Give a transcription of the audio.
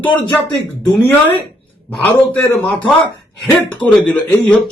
আন্তর্জাতিক দুনিয়ায় ভারতের মাথা হেট করে দিল। এই হচ্ছে।